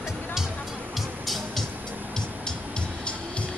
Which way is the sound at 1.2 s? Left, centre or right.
Centre.